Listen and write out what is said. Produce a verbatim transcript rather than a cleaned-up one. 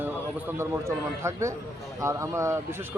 অবস্থান ধর্মঘট চলমান থাকবে। আর আমরা বিশেষ করে।